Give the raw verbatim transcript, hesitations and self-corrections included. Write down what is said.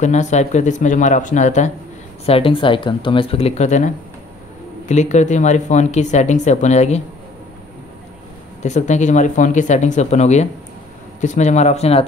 करना है। स्वाइप करते इसमें जो हमारा ऑप्शन आ जाता है सेटिंग्स आइकन, तो हमें इस पर क्लिक कर देना है। क्लिक करते ही हमारी फ़ोन की सेटिंग्स ओपन हो जाएगी। देख सकते हैं कि जो हमारी फ़ोन की सेटिंग्स ओपन हो गई है। तो इसमें जो हमारा ऑप्शन आता